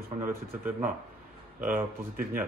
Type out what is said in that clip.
Jsme měli 31 pozitivně.